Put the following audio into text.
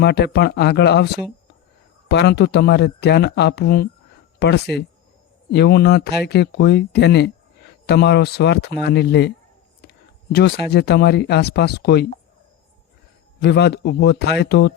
માટે પણ આગળ આવશો, પરંતુ તમારે ધ્યાન આપવું પડશે, એવું ન થાય કે કોઈ તેને તમારો સ્વાર્થ માની લે. જો સાંજે તમારી આસપાસ કોઈ વિવાદ ઊભો થાય તો.